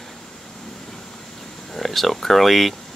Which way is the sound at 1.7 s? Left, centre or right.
Centre.